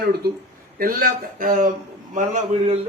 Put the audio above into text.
എടുത്തു. എല്ലാ മരണ വീടുകളിലും.